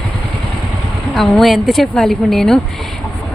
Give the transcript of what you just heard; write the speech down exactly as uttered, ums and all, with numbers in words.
అమ్మో, ఎంత చెప్పాలి ఇప్పుడు నేను?